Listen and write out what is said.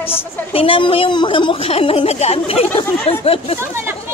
Tingnan mo yung mga mukha ng nag-aantay ng pasalubong.